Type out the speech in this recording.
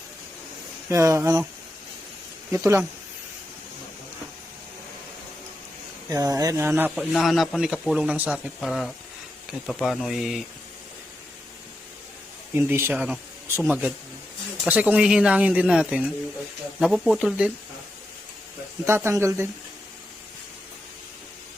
Kaya ano, ito lang. Kaya ayan, hinahanapan ni Kapulong ng sakit para kahit papaano eh, hindi siya ano, sumagad. Kasi kung hihinangin din natin, napuputol din. Natatanggal din.